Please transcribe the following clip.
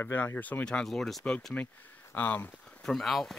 I've been out here so many times, the Lord has spoke to me from out.